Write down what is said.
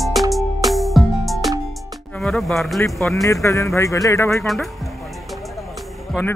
ଆମର ବାର୍ଲି ପନିରଟା ଯେମିତି ଭାଇ କହିଲେ, ଏଇଟା ଭାଇ କ'ଣଟା? ପନିର।